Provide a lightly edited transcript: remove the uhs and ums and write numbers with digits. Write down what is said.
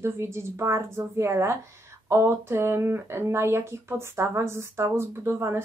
Dowiedzieć bardzo wiele o tym, na jakich podstawach zostało zbudowane.